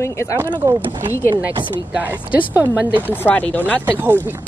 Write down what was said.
Is I'm gonna go vegan next week, guys. Just for Monday through Friday though, not the whole week.